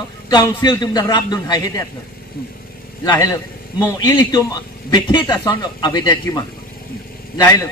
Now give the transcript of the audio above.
Council atum ta rapdun haihedetlo. Lahelo. Mo ilitum bethe ta ason avedetji ma. Lahelo.